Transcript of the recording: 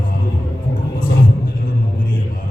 ಕುಟುಂಬ ಸಂಬಂಧಗಳನ್ನು ಮುರಿಯಬಾರದು.